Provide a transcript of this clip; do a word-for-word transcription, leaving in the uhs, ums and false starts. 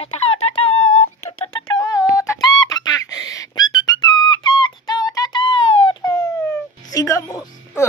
Sigamos.